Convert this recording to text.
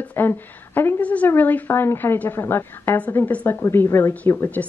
And I think this is a really fun kind of different look. I also think this look would be really cute with just